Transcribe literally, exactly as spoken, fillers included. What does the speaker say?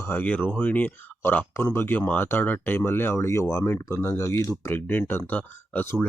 ಹಾಗೆ ರೋಹಿಣಿ ಅವರ ಅಪ್ಪನ ಬಗ್ಗೆ ಮಾತಾಡೋ ಟೈಮಲ್ಲೇ ಅವಳಿಗೆ ವಾಮಿಟ್ ಬಂದಂಗಾಗಿ ಇದು ಪ್ರೆಗ್ನೆಂಟ್ ಅಂತ ಸುಳ್ಳು.